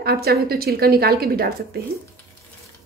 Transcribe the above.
आप चाहें तो छिलका निकाल के भी डाल सकते हैं।